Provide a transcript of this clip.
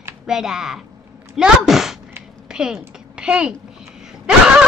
Red eye. No! Pink. Pink. No!